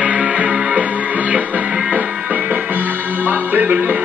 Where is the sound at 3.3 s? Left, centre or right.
Right.